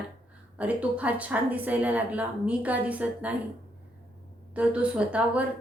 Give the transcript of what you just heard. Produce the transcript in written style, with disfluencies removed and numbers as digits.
अरे, तो फार छान दिसायला लागला, मी का दिसत नाही? तर तो स्वतःवर.